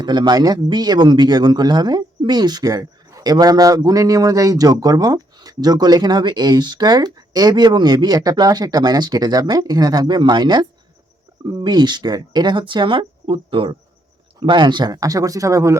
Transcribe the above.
তাহলে minus B এবং বিকে গুণ করলে হবে বি স্কোয়ার। এবার আমরা গুণের নিয়ম অনুযায়ী যোগ করব। যোগ করলে এখানে হবে এ square, A B এবং এ বি, একটা প্লাস একটা মাইনাস কেটে যাবে, এখানে থাকবে minus B square. এটা হচ্ছে আমার উত্তর বা অ্যান্সার। আশা করছি সবাই ভুল।